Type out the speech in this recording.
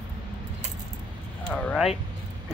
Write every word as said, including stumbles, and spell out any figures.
All right.